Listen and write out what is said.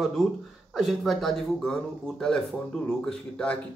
Produto, a gente vai estar divulgando o telefone do Lucas, que está aqui.